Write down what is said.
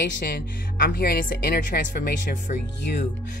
I'm hearing it's an inner transformation for you.